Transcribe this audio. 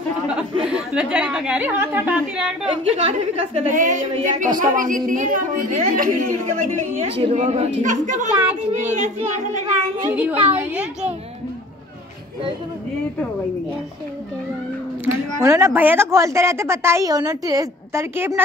लज्जा तो कह रही हाथ हटाती रह। इनकी गांठें भी कस के लगी हुई है भैया। कस का बांधी इनने। चिड़ चिड़ के बनी हुई है। चिरवा गांठी। ये तो हो गई भैया। उन्होंने भैया तो खोलते रहते, बताइए उन्होंने तरकीब ना।